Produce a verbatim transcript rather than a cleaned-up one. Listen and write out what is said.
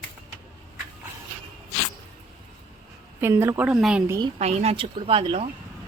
పిందెలు కూడా ఉన్నాయండి పైన చిక్కుడు పాదులో.